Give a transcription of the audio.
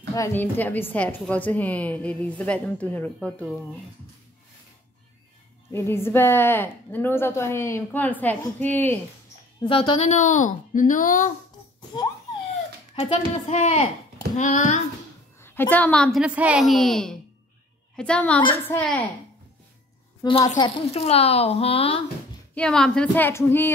Nim te abi se thu ko chu he Elizabeth um tu he ru ko tu. Elizabeth nanu zau to he ko se thu phi zau to nanu nanu hai cham na se ha hai cham mam thina se hi hai cham mam se mama se pung chung lao ha hi mam thina se thu hi.